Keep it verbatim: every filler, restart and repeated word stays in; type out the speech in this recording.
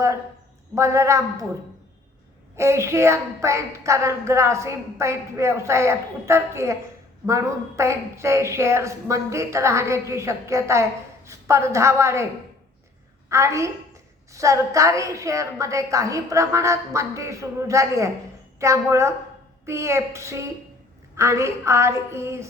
Balrampur, Asian paint, कारण Grasim paint व्यवसायात उतरते म्हणून पेंटचे शेअर्स मंदीत राहण्याची शक्यता आहे, स्पर्धा वाढेल. आणि सरकारी शेअरमध्ये काही प्रमाणात मंदी सुरू झाली आहे, त्यामुळं P F C आणि आर ई.